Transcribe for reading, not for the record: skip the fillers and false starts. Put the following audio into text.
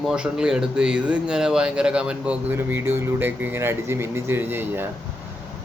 Emotionally എടുത്ത് ഇത് ഇങ്ങനെ ഭയങ്കര കമൻറ്റ് ബോക്സിലും വീഡിയോയിലൂടെയൊക്കെ ഇങ്ങനെ അടിച്ച് മിന്നിച്ച് കഴിഞ്ഞ് കഴിഞ്ഞാൽ.